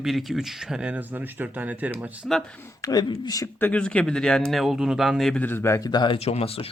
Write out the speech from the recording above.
1, 2, 3, hani en azından 3-4 tane terim açısından ve bir şık da gözükebilir. Yani ne olduğunu da anlayabiliriz belki daha hiç olmazsa.